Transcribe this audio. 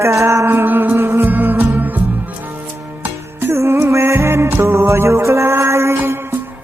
กัน ถึงแม้นตั๋วอยู่ไกล